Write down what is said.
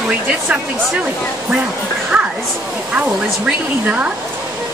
We did something silly. Well, because the owl is really the